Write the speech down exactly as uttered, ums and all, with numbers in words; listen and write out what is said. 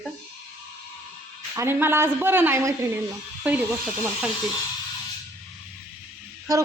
आणि मला आज बरं नाही मैत्रिणींना, पहिली गोष्ट तुम्हाला सांगते. खरं.